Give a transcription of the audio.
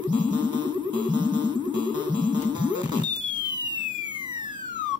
(no speech)